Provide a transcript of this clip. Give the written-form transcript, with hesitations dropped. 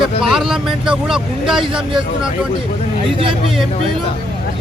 పార్లమెంట్లో కూడా గుండాయిజం చేస్తున్నటువంటి బీజేపీ ఎంపీలు.